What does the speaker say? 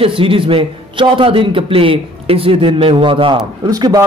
Series में चौथा दिन का प्ले इसी दिन में हुआ था। और उसके बाद।